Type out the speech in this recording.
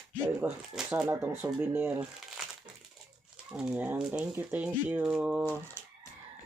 Gawin ko sana tong souvenir. Ayan, thank you, thank you.